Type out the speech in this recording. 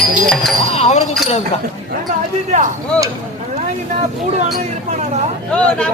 அவரை குத்துறாருப்பா. கூடுவானா இருப்பானாடா?